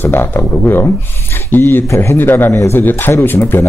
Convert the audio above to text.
나왔다고 그러고요. 이 페닐알라닌에서 이제 타이로신으로 변화.